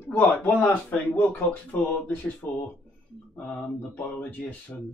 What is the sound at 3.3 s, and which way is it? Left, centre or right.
Speech, centre.